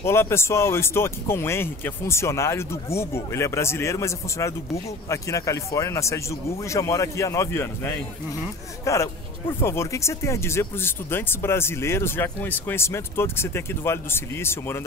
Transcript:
Olá pessoal, eu estou aqui com o Henry, que é funcionário do Google. Ele é brasileiro, mas é funcionário do Google aqui na Califórnia, na sede do Google, e já mora aqui há 9 anos, né, Henry? Uhum. Cara, por favor, o que que você tem a dizer para os estudantes brasileiros, já com esse conhecimento todo que você tem aqui do Vale do Silício, morando